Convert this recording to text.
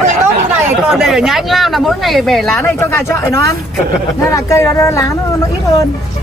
Tươi tốt như này, còn để ở nhà anh Lam là mỗi ngày bẻ lá này cho gà chọi nó ăn. Nên là cây nó lá nó ít hơn.